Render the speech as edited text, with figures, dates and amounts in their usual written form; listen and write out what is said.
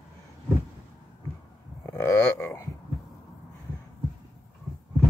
Uh-oh.